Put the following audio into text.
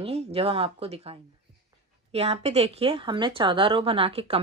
जब हम आपको दिखाएंगे। यहाँ पे देखिए हमने 14 रो बना के।